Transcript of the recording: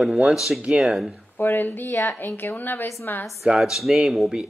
When once again Por el día en que una vez más God's name will be